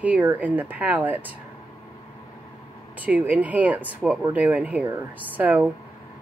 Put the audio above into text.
Here in the palette to enhance what we're doing here. So